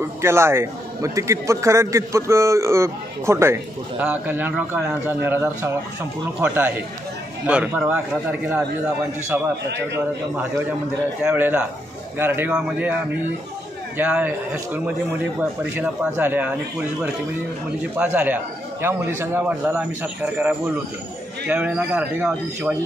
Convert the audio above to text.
केला आहे, मग ते कितपत खरं आणि कितपत खोटं आहे? हा कल्याणराव काळ्यांचा निराधार सगळा संपूर्ण खोटा आहे. परवा 11 तारखेला अभिजितबाबांची सभा प्रचार दौऱ्यात महादेवाच्या मंदिरात, त्यावेळेला गारडेगावमध्ये आम्ही ज्या हायस्कूलमध्ये मुली परीक्षेला पास झाल्या आणि पोलीस भरतीमध्ये मुली जे पास झाल्या त्या मुलीचा वडिलाला आम्ही सत्कार करायला बोललो होतो. त्यावेळेला गारडे गावातील शिवाजी.